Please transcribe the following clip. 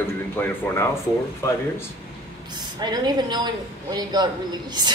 Have you been playing it for now? 4, 5 years? I don't even know when it got released.